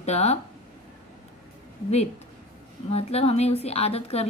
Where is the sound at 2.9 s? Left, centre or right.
Left.